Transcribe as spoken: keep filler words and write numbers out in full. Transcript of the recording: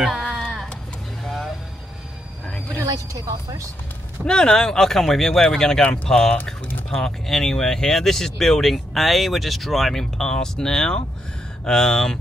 Would you like to take off first? No, no, I'll come with you. Where are we going to go and park? We can park anywhere here. This is building A. We're just driving past now. Um,